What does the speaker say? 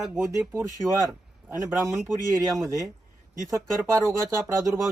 गोदेपूर शिवार आणि ब्राह्मणपुरी एरियामध्ये जिथं करपा रोगाचा प्रादुर्भाव.